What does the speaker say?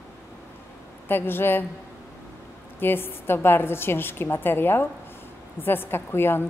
Także jest to bardzo ciężki materiał, zaskakujący.